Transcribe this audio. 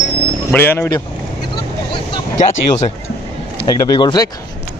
बढ़िया है ना वीडियो? क्या चाहिए उसे? एक डब्बी गोल्ड फ्लेक।